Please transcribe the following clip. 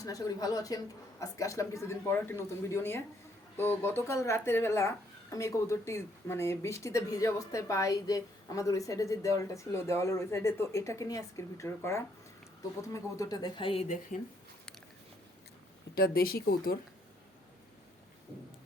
আশা করি ভালো আছেন। আজকে আসলাম কিছুদিন পর একটি নতুন ভিডিও নিয়ে। তো গতকাল রাতের বেলা আমি এই কবুতরটি মানে বৃষ্টিতে ভিজে অবস্থায় পাই, যে আমাদের ওই সাইডে যে দেওয়ালটা ছিল, দেওয়ালের ওই সাইডে। তো এটাকে নিয়ে আজকের ভিডিও করা। তো প্রথমে কবুতরটা দেখাই, এই দেখেন, এটা দেশি কবুতর।